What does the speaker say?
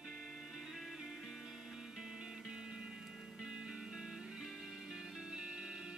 (no speech)